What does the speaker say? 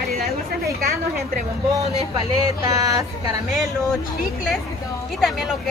Variedad de dulces mexicanos entre bombones, paletas, caramelos, chicles y también lo que